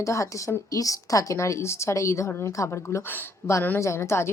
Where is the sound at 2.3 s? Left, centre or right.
Left.